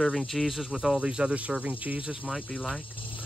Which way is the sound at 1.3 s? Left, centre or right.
Right.